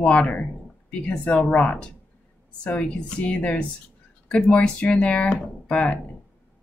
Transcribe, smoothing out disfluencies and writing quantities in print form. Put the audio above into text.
Water because they'll rot. So you can see there's good moisture in there, but